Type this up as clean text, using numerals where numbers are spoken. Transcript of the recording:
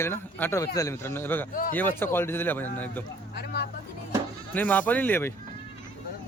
ना, 18 बच्चे झाले मित्रांनो. हे बघा, हे बच्चा क्वालिटी दिली आपण यांना एकदम. नाही, मापा नाही लिहा भाई.